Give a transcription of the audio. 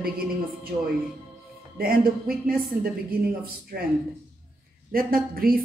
Beginning of joy, the end of weakness and the beginning of strength. Let not grief